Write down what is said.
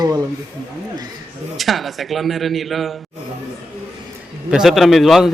చాలా సెకలు ఉన్నారా నీలో. పెసత్రం మీద వాసన.